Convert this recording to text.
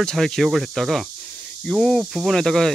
잘 기억을 했다가 요 부분에다가.